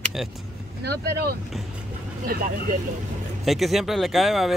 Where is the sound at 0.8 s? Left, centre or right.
Right.